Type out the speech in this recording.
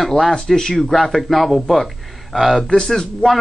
Last issue graphic novel book. This is one